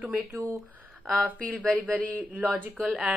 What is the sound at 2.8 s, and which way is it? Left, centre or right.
Speech, right.